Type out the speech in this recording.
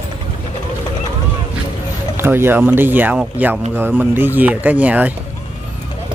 Rồi giờ mình đi dạo một vòng rồi mình đi về cả nhà ơi.